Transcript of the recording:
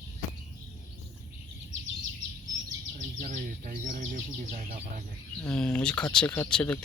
Tiger এলে কুটি যায় না প্রায়। ওই যে খাচ্ছে খাচ্ছে দেখতে।